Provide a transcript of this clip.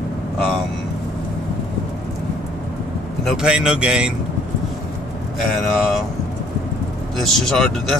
No pain, no gain. And that's